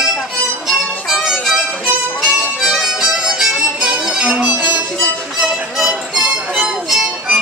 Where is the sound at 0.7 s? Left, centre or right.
Centre.